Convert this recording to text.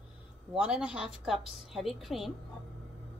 1.5 cups heavy cream.